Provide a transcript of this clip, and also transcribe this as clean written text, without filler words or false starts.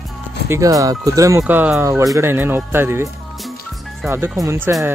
ಈಗ ಕುದುರೆಮುಖ ಒಳಗಡೆ ಇನ್ನೇನು ಹೋಗ್ತಾ ಇದ್ದೀವಿ. ಸೊ ಅದಕ್ಕೂ ಮುಂಚೆ.